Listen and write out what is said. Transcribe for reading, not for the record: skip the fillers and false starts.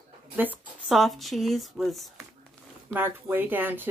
This soft cheese was marked way down to